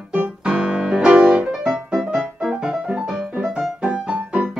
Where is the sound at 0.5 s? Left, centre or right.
Centre.